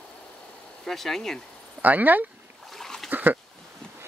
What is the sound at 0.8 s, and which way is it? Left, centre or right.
Speech, centre.